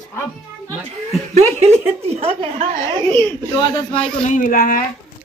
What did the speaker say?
के लिए दिया गया है, तो आदर्श भाई को नहीं मिला है।